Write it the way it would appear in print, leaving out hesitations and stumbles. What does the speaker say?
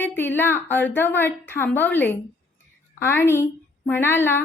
तिला अर्धवट थांबवले आणि म्हणाला.